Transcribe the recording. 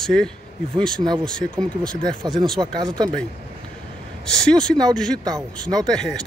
E vou ensinar você como que você deve fazer na sua casa também. Se o sinal digital, sinal terrestre,